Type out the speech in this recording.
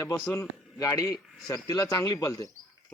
त्यापासून गाडी शर्तीला चांगली पलते.